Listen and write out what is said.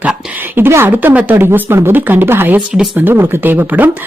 இதுவே அடுத்த method use பண்ணும்போது கண்டிப்பா ஹையர் ஸ்டடிஸ் வந்து உங்களுக்கு தேவைப்படும்.